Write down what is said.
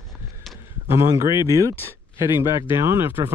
I'm on Gray Butte, heading back down after I